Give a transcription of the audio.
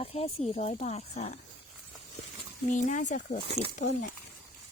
แค่400 บาทค่ะ มีน่าจะเกือบ10ต้นแหละ